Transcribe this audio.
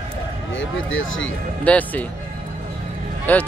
ये भी देसी है। देसी। इस।